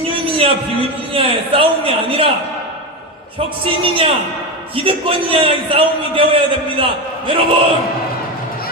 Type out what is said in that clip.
친윤이냐 비윤이냐의 싸움이 아니라 혁신이냐 기득권이냐의 싸움이 되어야 됩니다. 여러분!